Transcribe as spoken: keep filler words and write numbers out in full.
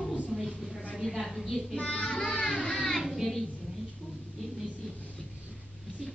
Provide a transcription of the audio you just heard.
Кому суничку треба віддати, дітки? Мамі. Беріть суничку і несіть. Несіть.